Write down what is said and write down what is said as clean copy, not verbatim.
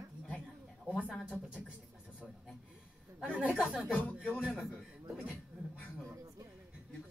言いたいなみたいな。おばさんがちょっとチェックしてみますよ、そういうのね。あれ、成川さん業務連絡。どう見て。